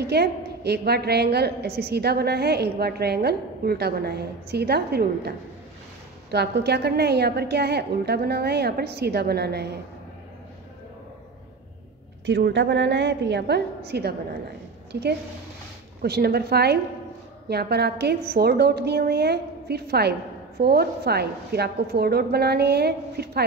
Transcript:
ठीक है, एक बार ट्रायंगल ऐसे सीधा बना है, एक बार ट्रायंगल उल्टा बना है, सीधा फिर उल्टा। तो आपको क्या करना है, यहाँ पर क्या है, उल्टा बना हुआ है, यहाँ पर सीधा बनाना है, फिर उल्टा बनाना है, फिर यहाँ पर सीधा बनाना है। ठीक है, क्वेश्चन नंबर 5, यहाँ पर आपके 4 डॉट दिए हुए हैं, फिर 5 4 5, फिर आपको 4 डॉट बनाने हैं, फिर 5।